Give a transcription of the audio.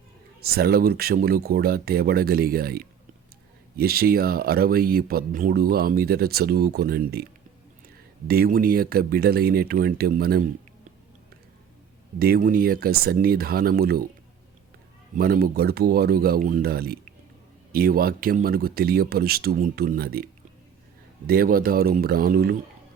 సరళ వృక్షములు కూడా తేబడగలిగాయి. యెషయా 60:13 ఆ మీదట చదువుకొనండి. దేవుని యొక్క బిడలైనటువంటి మనం దేవుని యొక్క సన్నిధానములో మనము గడుపువారుగా ఉండాలి. ఈ వాక్యం మనకు తెలియపరుస్తూ ఉంటున్నది. దేవదారు మ్రానులు.